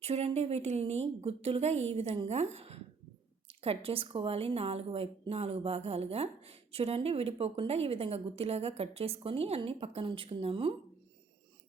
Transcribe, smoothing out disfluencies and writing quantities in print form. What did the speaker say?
చూడండి, వీటిల్ని గుత్తులుగా ఈ విధంగా కట్ చేసుకోవాలి, నాలుగు భాగాలుగా. చూడండి, విడిపోకుండా ఈ విధంగా గుత్తిలాగా కట్ చేసుకొని అన్నీ పక్కన ఉంచుకుందాము.